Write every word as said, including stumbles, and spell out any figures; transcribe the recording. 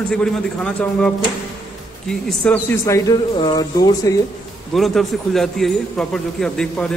एक बार मैं दिखाना चाहूँगा आपको कि इस तरफ से स्लाइडर डोर से ये दोनों तरफ से खुल जाती है ये प्रॉपर, जो कि आप देख पा रहे हैं।